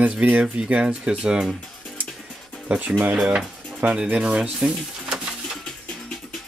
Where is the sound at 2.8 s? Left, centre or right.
Right.